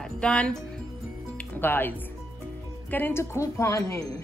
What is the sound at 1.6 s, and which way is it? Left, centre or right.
Speech, left.